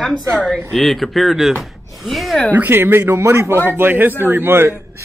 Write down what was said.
I'm sorry. Yeah, compared to. Yeah. You can't make no money for Black History Month.